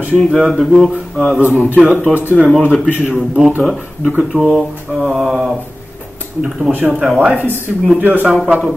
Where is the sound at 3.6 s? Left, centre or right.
Centre.